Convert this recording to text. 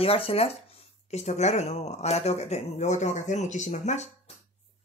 Llevárselas. Esto claro, no, ahora luego tengo que hacer muchísimas más.